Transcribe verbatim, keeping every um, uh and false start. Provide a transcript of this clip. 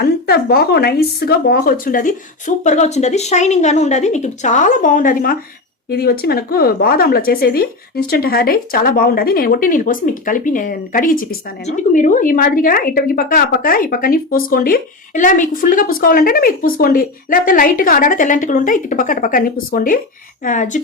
అంత బాగా నైస్గా బాగా వచ్చిండది, సూపర్గా వచ్చిండది, షైనింగ్ గాను ఉండదు, మీకు చాలా బాగుండది మా. ఇది వచ్చి మనకు బాదాంలో చేసేది instant hair dye, చాలా బాగుండదు. నేను ఒట్టి నీళ్ళు పోసి మీకు కలిపి నేను కడిగి చూపిస్తాను. నేను జుట్టుకు మీరు ఈ మాదిరిగా ఇటు ఈ పక్క ఆ పక్క ఈ పక్కని పోసుకోండి. ఇలా మీకు ఫుల్గా పూసుకోవాలంటేనే మీకు పూసుకోండి, లేకపోతే లైట్గా ఆడాడ తెల్లంటికలు ఉంటే ఇటు పక్క అటు పక్క అన్ని పూసుకోండి. జుట్టు.